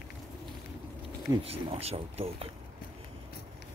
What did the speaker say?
He's a nice old dog.